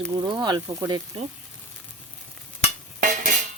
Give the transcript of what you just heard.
গুঁড়ো অল্প করে একটু।